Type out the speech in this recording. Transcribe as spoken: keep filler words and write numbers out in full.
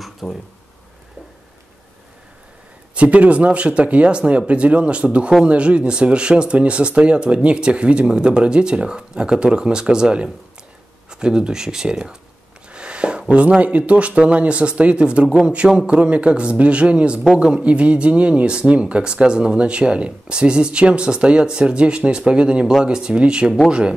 Твою. Теперь, узнавши так ясно и определенно, что духовная жизнь и совершенство не состоят в одних тех видимых добродетелях, о которых мы сказали в предыдущих сериях, узнай и то, что она не состоит и в другом чем, кроме как в сближении с Богом и в единении с Ним, как сказано в начале, в связи с чем состоят сердечное исповедание благости величия Божия.